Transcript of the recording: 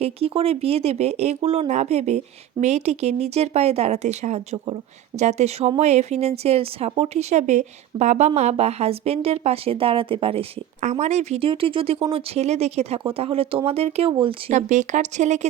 কি করে বিয়ে দেবে এগুলো না ভেবে মেয়েটিকে নিজের পায়ে দাঁড়াতে সাহায্য করো, যাতে সময়ে ফিনান্সিয়াল সাপোর্ট হিসাবে বাবা মা বা হাজবেন্ডের পাশে দাঁড়াতে পারে সে। আমার এই ভিডিওটি যদি কোনো ছেলে দেখে থাকো তাহলে তোমাদেরকেও বলছি, বেকার ছেলেকে।